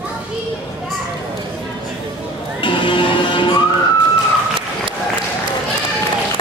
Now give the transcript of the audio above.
(no speech)